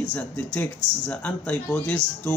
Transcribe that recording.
that detects the antibodies to